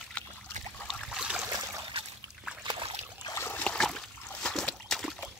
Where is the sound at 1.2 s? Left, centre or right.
Centre.